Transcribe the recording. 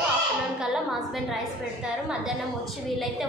Afternoon కల్లా మా husband rice పెడతారు. మధ్యాహ్నం వచ్చి వీలైతే.